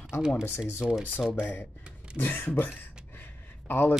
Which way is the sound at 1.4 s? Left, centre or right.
Left.